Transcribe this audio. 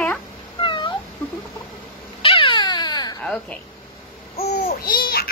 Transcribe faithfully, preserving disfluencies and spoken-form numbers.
Okay.